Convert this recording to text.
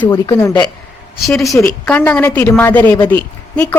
ചോദിക്കുന്നുണ്ട്. ശരി ശരി, കണ്ണങ്ങനെ തിരുമാത രേവതി, നീ.